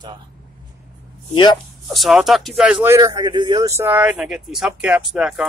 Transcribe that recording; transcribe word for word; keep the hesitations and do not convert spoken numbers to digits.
Uh, yep. So I'll talk to you guys later. I gotta do the other side, and I get these hubcaps back on.